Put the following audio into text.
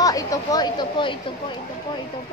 Ito po, ito po, ito po, ito po, ito po.